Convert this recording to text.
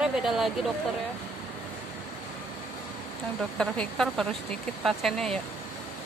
Beda lagi dokternya. Yang dokter Victor baru sedikit pasiennya ya.